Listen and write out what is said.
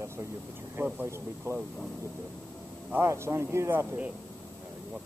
So your club face will be closed when you get there. All right, Sonny, get it out there. You want